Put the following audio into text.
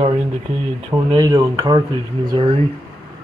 Indicated tornado in Carthage, Missouri.